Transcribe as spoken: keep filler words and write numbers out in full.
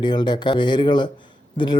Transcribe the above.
ചെടികളുടെയൊക്കെ വേരുകൾ ഇതിൽ.